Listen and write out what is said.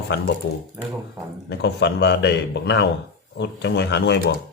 ฝันบ่ปู ในความฝัน ในความฝันว่าได้บักนาวโอ้จังหน่วยหาหน่วยบ่